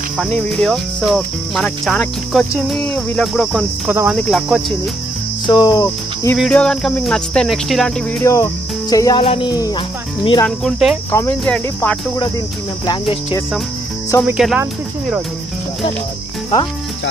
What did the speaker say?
Funny video. So మనకు చాలా kick వచ్చింది, వీళ్ళకి కూడా కొంతమందికి లక్ వచ్చింది. సో ఈ వీడియో కనుక మీకు నచ్చితే నెక్స్ట్ ఇలాంటి వీడియో చేయాలని మీరు అనుకుంటే కామెంట్ చేయండి. పార్ట్ 2 కూడా దీనికి మేము ప్లాన్ చేసి చేస్తాం. సో మీకు ఎలా అనిపించింది ఈరోజు?